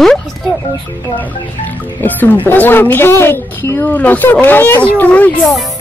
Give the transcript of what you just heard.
Este es boy. Es un boy. Mira qué cute los ojos. Es tuyo.